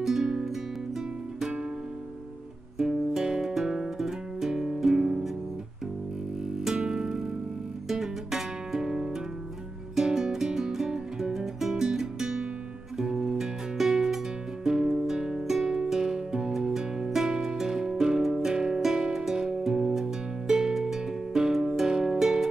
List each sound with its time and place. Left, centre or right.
0.0 s music: centre
2.8 s music: centre
6.6 s music: centre